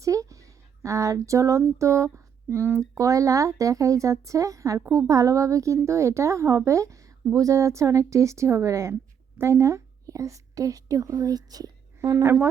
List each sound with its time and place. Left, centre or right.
0.0 s speech: right
11.9 s speech: right